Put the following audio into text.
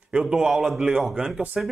Eu dou aula de lei orgânica, eu sempre